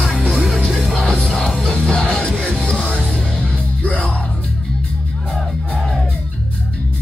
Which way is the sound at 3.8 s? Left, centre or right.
Left.